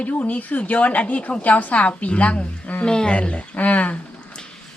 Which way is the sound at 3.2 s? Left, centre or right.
Left.